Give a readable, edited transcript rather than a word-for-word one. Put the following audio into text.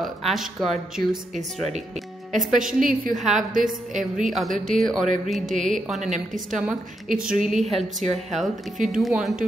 Ashgourd juice is ready. Especially if you have this every other day or every day on an empty stomach, it really helps your health. If you do want to